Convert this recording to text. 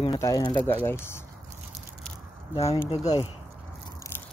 Muna tayo ng daga, guys. Daming daga eh.